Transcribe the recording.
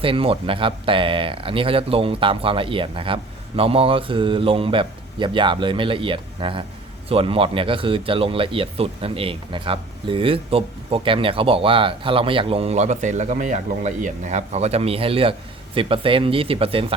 หมดนะครับ แต่อันนี้เขาจะลงตามความละเอียดนะครับ normal ก็คือลงแบบหยาบๆเลยไม่ละเอียดนะฮะส่วน mod เนี่ยก็คือจะลงละเอียดสุดนั่นเองนะครับ หรือตัวโปรแกรมเนี่ยเขาบอกว่าถ้าเราไม่อยากลง 100%แล้วก็ไม่อยากลงละเอียดนะครับเขาก็จะมีให้เลือก 10% 20%